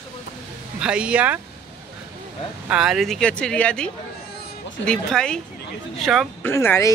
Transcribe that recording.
ভাইয়া, আর এদিকে হচ্ছে রিয়াদি, দীপ ভাই সব। আর।